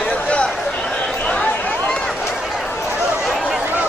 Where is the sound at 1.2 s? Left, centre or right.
Left.